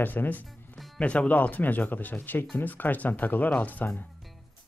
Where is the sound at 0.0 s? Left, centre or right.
Left.